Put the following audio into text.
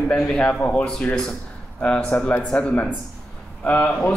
And then we have a whole series of satellite settlements.